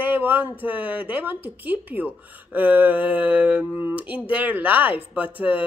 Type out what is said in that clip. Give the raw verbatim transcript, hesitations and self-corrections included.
They want, uh, they want to keep you um, in their life, but uh,